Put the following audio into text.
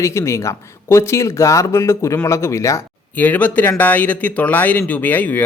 വഴിക്ക് നീങ്ങാം. കൊച്ചിയിൽ ഗാർബിൾഡ് കുരുമുളക് വില 72,900 രൂപയായി.